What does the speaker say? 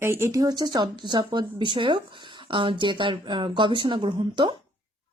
এটি হচ্ছে চর্যাপদ বিষয়ক যে তার গবেষণা গ্রন্থ।